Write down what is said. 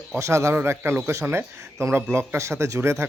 অসাধারণ একটা লোকেশনে। তোমরা ব্লগটার সাথে জুড়ে থাকো।